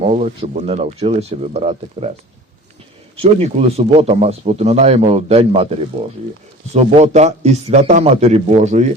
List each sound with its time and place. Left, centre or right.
0.0 s speech: right
3.2 s speech: right